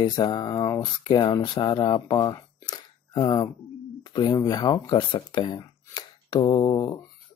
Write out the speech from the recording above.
उसके अनुसार आप प्रेम विवाह कर सकते हैं। तो।